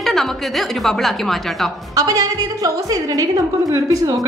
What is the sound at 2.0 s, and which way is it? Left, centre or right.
A woman's voice, right.